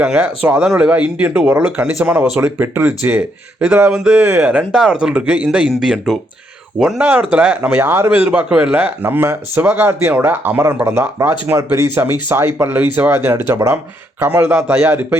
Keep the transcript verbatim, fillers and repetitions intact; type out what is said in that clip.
So அதன் விளைவாக Indian two ஓரளவு கணிசமான வசூலை பெற்றுருச்சு. இதில் வந்து ரெண்டாவது இடத்துல இருக்குது இந்த இந்தியன் டூ. ஒன்றாவது இடத்துல நம்ம யாருமே எதிர்பார்க்கவே இல்லை, நம்ம சிவகார்த்திகேயனோட அமரன் படம் தான். ராஜ்குமார் பெரியசாமி, சாய் பல்லவி, சிவகார்த்திகேயன் நடித்த படம். கமல் தான் தயாரிப்பு.